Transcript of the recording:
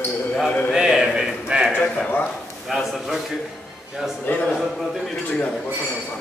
Ne. Čekaj, a? Ja sam čak, ja sam dobro za protivnički. Ja ne postavljam sam.